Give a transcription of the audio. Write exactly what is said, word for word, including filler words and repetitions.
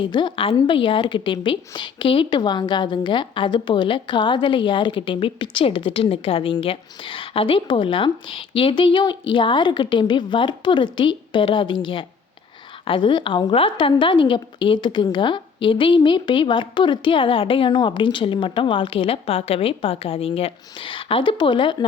இது அன்பை யாருக்கிட்டேயும் போய் கேட்டு வாங்காதுங்க. அதுபோல் காதலை யாருக்கிட்டேயும் போய் பிச்சை எடுத்துகிட்டு நிற்காதீங்க. அதே போல் எதையும் யாருக்கிட்டேயும் போய் வற்புறுத்தி பெறாதீங்க. அது அவங்களா தந்தால் நீங்கள் ஏற்றுக்குங்க. எதையுமே போய் வற்புறுத்தி அதை அடையணும் அப்படின்னு சொல்லி மட்டும் வாழ்க்கையில் பார்க்கவே பார்க்காதீங்க. அதுபோல்.